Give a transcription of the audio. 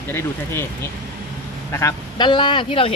จะได้ดูเท่ๆอย่างนี้ นะครับ ด้านล่างที่เราเห็น